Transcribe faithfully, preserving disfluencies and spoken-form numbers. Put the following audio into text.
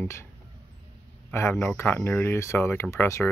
I have no continuity, so the compressor